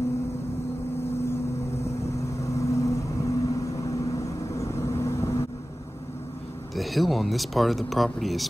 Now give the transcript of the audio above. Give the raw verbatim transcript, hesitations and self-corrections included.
The hill on this part of the property is